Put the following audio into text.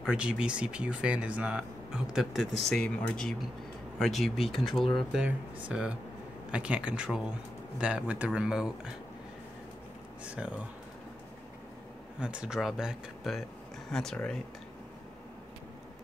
RGB CPU fan is not hooked up to the same RGB controller up there, so I can't control that with the remote. So that's a drawback, but that's alright.